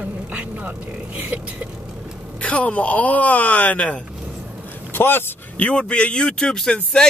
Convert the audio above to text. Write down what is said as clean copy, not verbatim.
I'm not doing it. Come on. Plus, you would be a YouTube sensation.